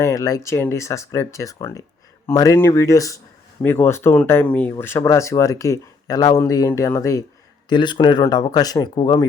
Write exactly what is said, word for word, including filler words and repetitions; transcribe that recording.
Like చేయండి, subscribe చేసుకోండి. మరిన్ని వీడియోస్ మీకు వస్తూ ఉంటాయి. మీ వృషభ రాశి వారికి ఎలా ఉంది ఏంటి అన్నది తెలుసుకునేటువంటి అవకాశం ఎక్కువగా మీకు.